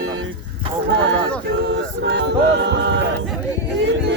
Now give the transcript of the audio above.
Погода. Христос воскрес!